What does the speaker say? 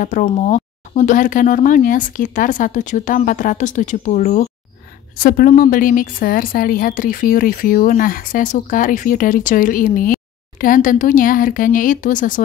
Promo. Untuk harga normalnya sekitar 1.470.000. Sebelum membeli mixer, saya lihat review-review. Nah, saya suka review dari Joil ini. Dan tentunya harganya itu sesuai.